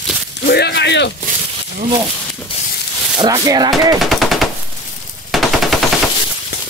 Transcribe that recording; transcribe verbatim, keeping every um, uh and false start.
Kuya kayo! Ano mo? Arake, arake!